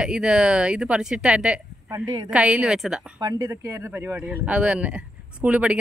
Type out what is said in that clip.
ഇത് പറിച്ചിട്ട് എന്റെ കയ്യിൽ വെച്ചതാ. പണ്ട് ഇതൊക്കെയായിരുന്നു പരിപാടികൾ. അത് തന്നെ സ്കൂളിൽ പഠിക്കുന്ന.